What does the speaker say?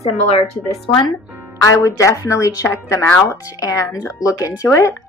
Similar to this one, I would definitely check them out and look into it.